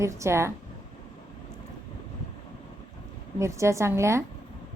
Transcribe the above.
मिरच्या चांगल्या.